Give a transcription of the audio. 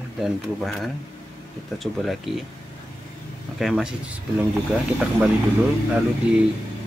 Dan perubahan. Kita coba lagi. Oke, masih belum juga. Kita kembali dulu, lalu di